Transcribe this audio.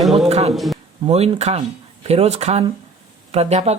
महमूद खान, मोईन खान, फिरोज खान, प्राध्यापक.